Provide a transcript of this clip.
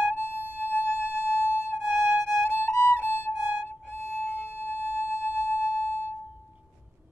(no speech)